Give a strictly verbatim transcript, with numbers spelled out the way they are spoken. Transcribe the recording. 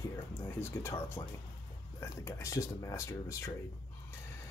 Here, his guitar playing. The guy's just a master of his trade.